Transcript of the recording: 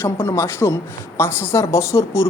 সম্পন্ন মাশরুম 5000 বছর পূর্বে।